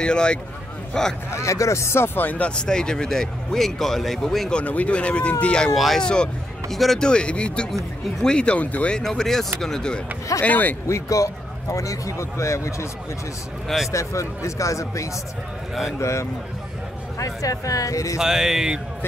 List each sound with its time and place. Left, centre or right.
0.0 s speech: centre
1.3 s speech: left
2.1 s speech: left; by 4.5 s centre
4.5 s speech: left
5.8 s speech: centre
7.0 s speech: centre
8.9 s speech: centre
10.4 s speech: left
10.9 s speech: left
13.9 s speech: left
17.2 s speech: left
18.1 s speech: centre